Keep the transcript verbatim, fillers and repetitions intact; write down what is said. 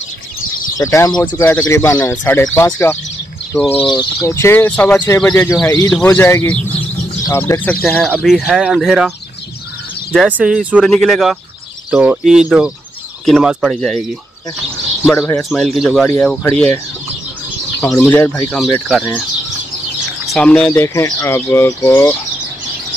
तो टाइम हो चुका है तकरीबन साढ़े पाँच का, तो छः सवा छः बजे जो है ईद हो जाएगी। आप देख सकते हैं अभी है अंधेरा, जैसे ही सूरज निकलेगा तो ईद की नमाज़ पढ़ी जाएगी। बड़े भाई इस्माइल की जो गाड़ी है वो खड़ी है और मुजाहिद भाई का हम वेट कर रहे हैं। सामने देखें आपको।